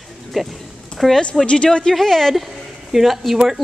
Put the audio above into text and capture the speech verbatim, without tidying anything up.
Okay. Chris, what'd you do with your head? You're not, you weren't.